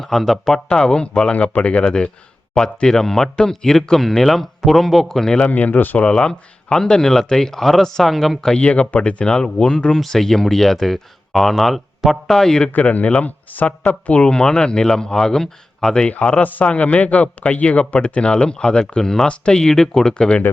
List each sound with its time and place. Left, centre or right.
0.0 s speech: centre
5.4 s speech: left
6.0 s speech: centre
8.4 s a man's voice: centre
12.7 s speech: left; by 16.0 s centre
16.0 s a man's voice: left